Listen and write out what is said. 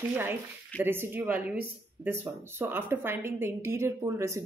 Pi, the residue value is this one. So after finding the interior pole residue,